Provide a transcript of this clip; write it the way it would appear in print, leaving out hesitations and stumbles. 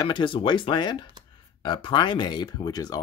Calamitous Wasteland, a Primeape, which is